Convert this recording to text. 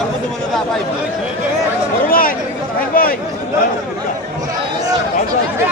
ভাই।